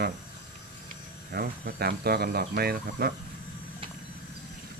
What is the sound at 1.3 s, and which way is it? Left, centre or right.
Speech, right.